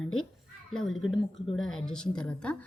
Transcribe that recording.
అండి. ఇలా ఉల్లిగడ్డ ముక్కలు కూడా యాడ్ చేసిన తర్వాత.